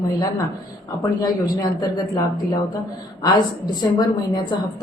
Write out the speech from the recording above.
महिलांना आपण या योजनेअंतर्गत लाभ दिला होता. आज डिसेंबर महिन्याचा हप्ता.